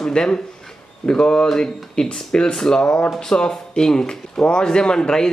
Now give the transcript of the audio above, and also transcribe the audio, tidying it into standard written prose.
With them because it spills lots of ink. Wash them and dry.